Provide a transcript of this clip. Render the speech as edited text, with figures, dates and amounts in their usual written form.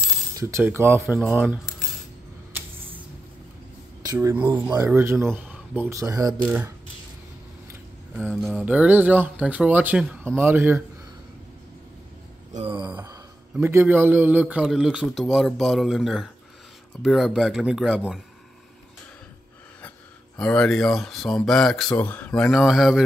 to take off and on to remove my original bolts I had there. And there it is, y'all. Thanks for watching. I'm out of here. Let me give y'all a little look how it looks with the water bottle in there. I'll be right back. Let me grab one. Alrighty, y'all. So I'm back. So right now I have it.